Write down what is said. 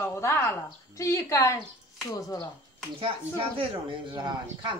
老大了，这一干缩缩了。你像这种灵芝哈，你看。